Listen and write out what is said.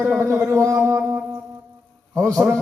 കടന്നു വരുവാൻ അവസരം.